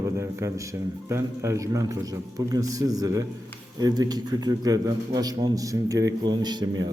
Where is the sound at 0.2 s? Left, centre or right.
Centre.